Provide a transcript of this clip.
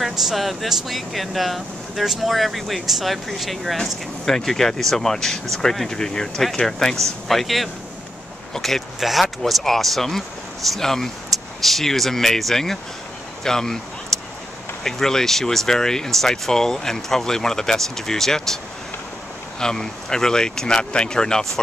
This week, and there's more every week, so I appreciate your asking. Thank you, Kathy, so much. It's great interviewing you. Take care. Thanks. Bye. Thank you. Okay, that was awesome. She was amazing. She was very insightful and probably one of the best interviews yet. I really cannot thank her enough for